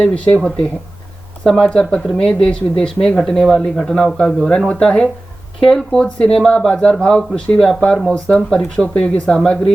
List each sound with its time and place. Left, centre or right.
0.0 s speech: centre
1.5 s speech: centre